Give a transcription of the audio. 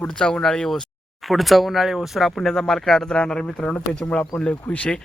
पुढचा उन्हाळा येऊस तर आपण याचा माल काढत राहणार आहे मित्रांनो. त्याच्यामुळे आपण लय खुश आहे.